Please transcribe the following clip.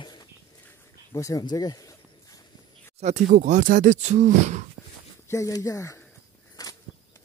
बसे हुन्छ क्या। साथीको घर जाँदैछु। या या या।